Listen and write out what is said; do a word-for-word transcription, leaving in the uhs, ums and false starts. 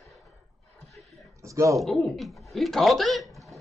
Let's go. Ooh, he called that?